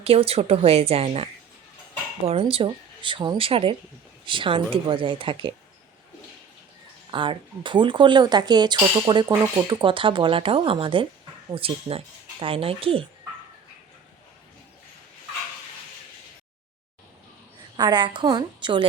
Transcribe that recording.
কেউ ছোট হয়ে যায় না, বরঞ্চ সংসারের শান্তি বজায় থাকে। আর ভুল করলেও তাকে ছোট করে কোনো কটু কথা বলাটাও আমাদের উচিত নয়, তাই নয় কি? আর এখন চলে।